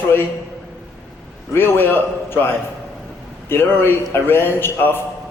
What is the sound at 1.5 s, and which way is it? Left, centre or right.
A man's voice, left.